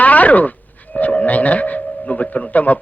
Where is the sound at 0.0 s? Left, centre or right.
Left.